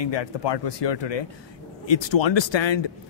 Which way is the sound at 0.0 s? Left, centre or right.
Left.